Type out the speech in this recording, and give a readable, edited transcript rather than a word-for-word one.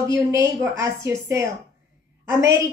Love your neighbor as yourself. America.